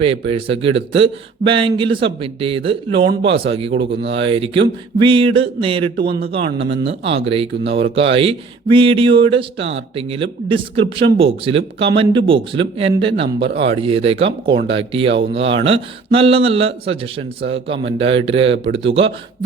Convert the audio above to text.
പേപ്പേഴ്സൊക്കെ എടുത്ത് ബാങ്കിൽ സബ്മിറ്റ് ചെയ്ത് ലോൺ പാസ്സാക്കി കൊടുക്കുന്നതായിരിക്കും. വീട് നേരിട്ട് വന്ന് കാണണമെന്ന് ആഗ്രഹിക്കുന്നവർക്കായി വീഡിയോയുടെ സ്റ്റാർട്ടിങ്ങിലും ഡിസ്ക്രിപ്ഷൻ ബോക്സിലും കമൻറ്റ് ബോക്സിലും എന്റെ നമ്പർ ആഡ് ചെയ്തേക്കാം. കോൺടാക്റ്റ് ചെയ്യാവുന്നതാണ്. നല്ല നല്ല സജഷൻസ് കമൻറ്റായിട്ട് രേഖപ്പെടുത്തുക.